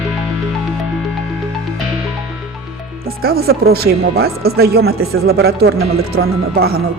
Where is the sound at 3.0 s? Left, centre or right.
Right.